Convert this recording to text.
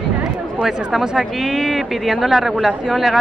Pues estamos aquí pidiendo la regulación legal.